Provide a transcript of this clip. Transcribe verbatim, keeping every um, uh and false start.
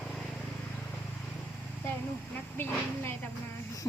แต่หนุ่มนักบินในตำนาน